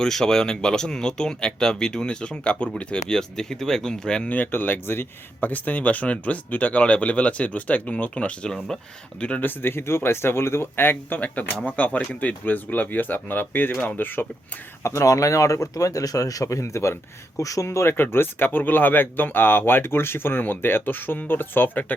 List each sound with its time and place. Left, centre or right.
0.0 s speech: centre
4.3 s speech: left
9.4 s speech: left
11.6 s speech: left
14.8 s speech: left
17.9 s speech: left